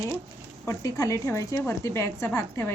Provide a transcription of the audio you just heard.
पट्टी खाली ठेवायची, वरती बॅगचा भाग ठेवायचा.